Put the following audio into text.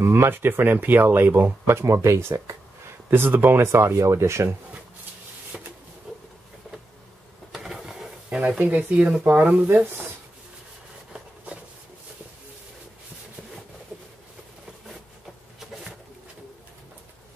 Much different MPL label, much more basic. This is the bonus audio edition. And I think I see it on the bottom of this.